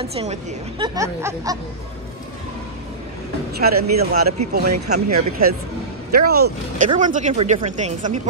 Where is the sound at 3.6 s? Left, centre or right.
Right.